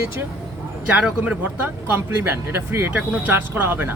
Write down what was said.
দিয়েছে 4 রকমের ভর্তা কমপ্লিমেন্ট, এটা ফ্রি, এটা কোনো চার্জ করা হবে না।